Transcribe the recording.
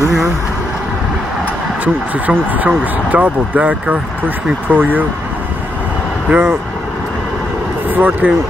Yeah. Chunk, chunk, chunk, it's a double decker. Push me, pull you. You know, fucking.